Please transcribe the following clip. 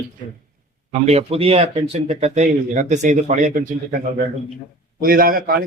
நம்முடைய புதிய பென்ஷன் திட்டத்தை ரத்து செய்து பழைய பென்ஷன் திட்டங்கள் வேண்டும். புதிதாக காலி.